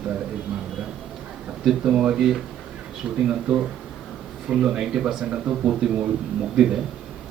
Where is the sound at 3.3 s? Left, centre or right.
Right.